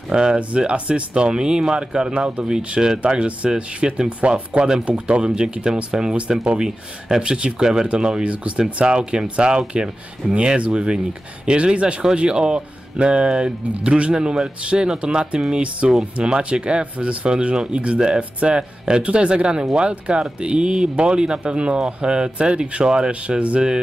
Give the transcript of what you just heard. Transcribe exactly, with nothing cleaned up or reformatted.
z asystą i Mark Arnautowicz także z świetnym wkładem punktowym dzięki temu swojemu występowi przeciwko Evertonowi, w związku z tym całkiem, całkiem niezły wynik. Jeżeli zaś chodzi o drużynę numer trzy, no to na tym miejscu Maciek F ze swoją drużyną X D F C. Tutaj zagrany wildcard i boli na pewno Cedric Soares z